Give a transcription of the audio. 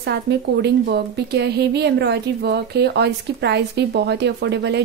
साथ में coding work भी किया है, heavy embroidery work है और इसकी प्राइस भी बहुत ही अफोर्डेबल है।